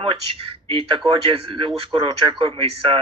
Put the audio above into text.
I takođe uskoro očekujemo i sa